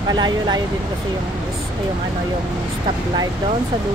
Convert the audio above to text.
Malayo-layo din kasi yung stoplight doon sa dulo.